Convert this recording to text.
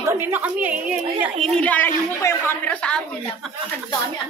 Ganun na kami eh. Inilalayo mo pa yung camera sa amin. Ang dami.